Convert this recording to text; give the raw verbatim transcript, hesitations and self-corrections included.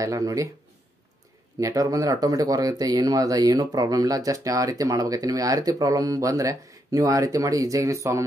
ಇಲ್ಲ ನೋಡಿ, ನೆಟ್ವರ್ಕ್ ಬಂದರೆ ಆಟೋಮೆಟಿಕ್ ಹೊರಗುತ್ತೆ, ಏನು ಅದ ಏನೂ ಪ್ರಾಬ್ಲಮ್ ಇಲ್ಲ. ಜಸ್ಟ್ ಆ ರೀತಿ ಮಾಡ್ಬೇಕಾಯ್ತು. ನಿಮಗೆ ಆ ರೀತಿ ಪ್ರಾಬ್ಲಮ್ ಬಂದರೆ ನೀವು ಆ ರೀತಿ ಮಾಡಿ ಈಸಿಯಾಗಿ ನೀವು ಸಾಲ್ವ್.